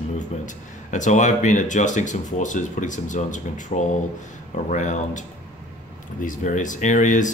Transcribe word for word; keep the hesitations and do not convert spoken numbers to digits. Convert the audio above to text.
Movement. And so I've been adjusting some forces, putting some zones of control around these various areas.